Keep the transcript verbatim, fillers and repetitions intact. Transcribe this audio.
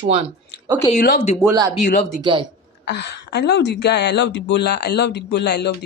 One? Okay, you love the gbola, abi you love the guy? Ah, I love the guy. I love the gbola. I love the gbola. I love the.